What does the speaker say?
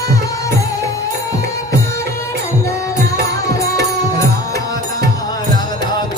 Radha Radha.